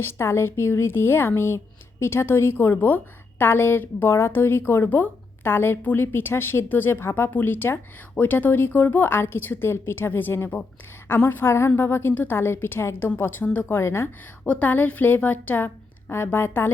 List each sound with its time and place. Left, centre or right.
0.0 s speech: left
14.4 s speech: centre